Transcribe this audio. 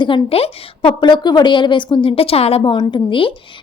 ఎందుకంటే పప్పులోకి వడియాలు వేసుకుని తింటే చాలా బాగుంటుంది.